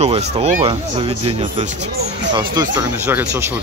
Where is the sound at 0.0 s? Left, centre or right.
Right.